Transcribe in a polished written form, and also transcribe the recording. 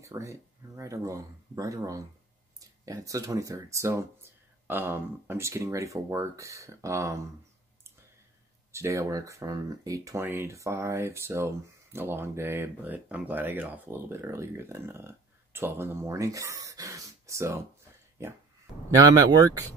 Right or wrong, right or wrong. Yeah, it's the 23rd. So, I'm just getting ready for work. Today I work from 8:20 to 5, so a long day, but I'm glad I get off a little bit earlier than 12 in the morning. So, yeah. Now I'm at work.